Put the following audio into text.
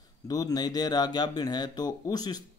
दूध नहीं दे रहा, गाभिन है, तो उस